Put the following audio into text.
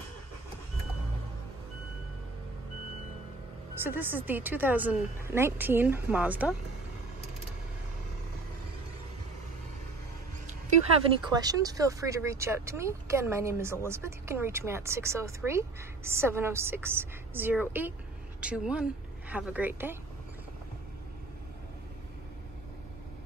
So this is the 2019 Mazda. If you have any questions, feel free to reach out to me. Again, my name is Elizabeth. You can reach me at 603-706-0821. Have a great day.